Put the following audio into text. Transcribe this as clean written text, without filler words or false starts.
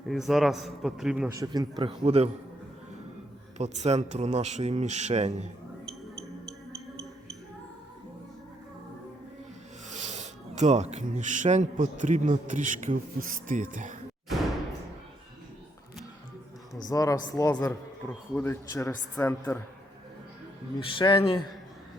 І зараз потрібно, щоб він приходив по центру нашої мішені. Так, мішень потрібно трішки опустити. Зараз лазер проходить через центр мішені.